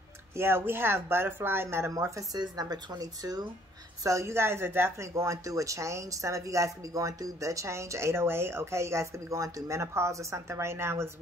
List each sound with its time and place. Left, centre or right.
0.4 s speech: right
2.3 s speech: right
4.0 s speech: right